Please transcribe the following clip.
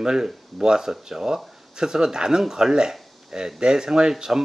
모았었죠. 스스로 나는 걸레, 내 생활.